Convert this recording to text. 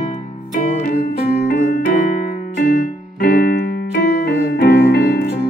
1 and 2 and 1, 2, 1, 2 and 1 and 2.